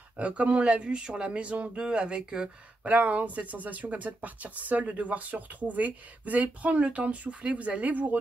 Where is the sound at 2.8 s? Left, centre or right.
Right.